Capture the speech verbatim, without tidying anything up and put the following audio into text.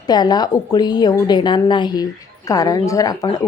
त्याला उकळी येऊ देणार नाही, कारण जर आपण.